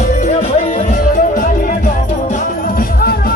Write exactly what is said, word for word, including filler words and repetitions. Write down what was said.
એ ભાઈ.